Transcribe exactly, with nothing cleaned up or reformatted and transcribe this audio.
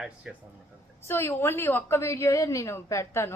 Ads చేస్తాను అనమాట, అంతే. సో ఈ ఓన్లీ ఒక్క వీడియో నేను పెడతాను.